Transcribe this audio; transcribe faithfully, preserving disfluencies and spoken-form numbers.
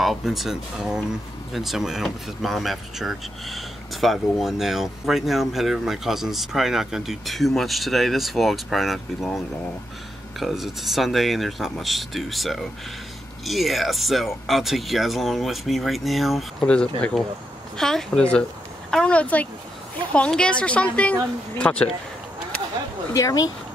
Oh, Vincent, um, Vincent went home with his mom after church. It's five oh one now. Right now I'm headed over to my cousin's. Probably not gonna do too much today. This vlog's probably not gonna be long at all because it's a Sunday and there's not much to do, so yeah, so I'll take you guys along with me right now. What is it, Michael? Huh? What is it? I don't know, it's like fungus or something. Touch it. Dare me?